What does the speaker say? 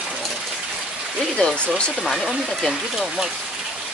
여기도 서울서도 많이 옵니다. 경기도 뭐.